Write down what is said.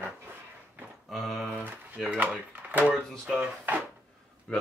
Yeah, we got like cords and stuff. We got